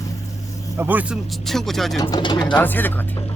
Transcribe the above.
아, 머리 좀 채우고 제가 지금 여기 나가서 해야 될 것 같아요.